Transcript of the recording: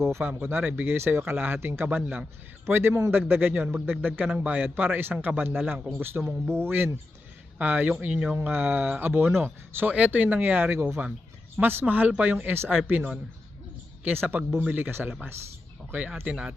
GoFam. Kunwari, bigay sa'yo kalahating kaban lang, pwede mong dagdagan yon, magdagdag ka ng bayad para isang kaban na lang kung gusto mong buuin yung inyong abono. So, eto yung nangyayari, GoFam. Mas mahal pa yung SRP nun kaysa pag bumili ka sa labas. Okay, atin.